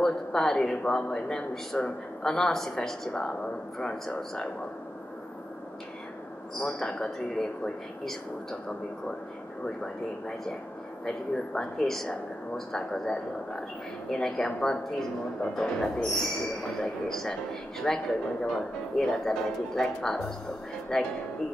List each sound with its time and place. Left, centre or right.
0.0 s a man's voice: centre
6.6 s a man's voice: centre
11.1 s a man's voice: centre